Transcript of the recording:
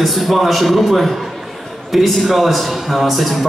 Судьба нашей группы пересекалась с этим.